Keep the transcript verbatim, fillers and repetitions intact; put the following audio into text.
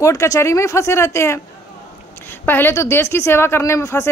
Court कचहरी में ही फंसे रहते हैं। पहले तो देश की सेवा करने में फंसे।